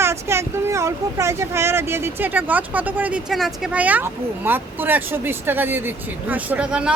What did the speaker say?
আজকে একদমই অল্প প্রাইসে ভাইয়ারা দিয়ে দিচ্ছে। এটা গজ কত করে দিচ্ছেন আজকে ভাইয়া? আপু মাত্র 120 টাকা দিয়ে দিচ্ছি, 200 টাকা না।